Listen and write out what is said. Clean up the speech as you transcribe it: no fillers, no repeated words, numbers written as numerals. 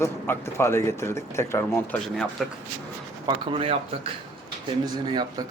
Aktif hale getirdik. Tekrar montajını yaptık. Bakımını yaptık. Temizliğini yaptık.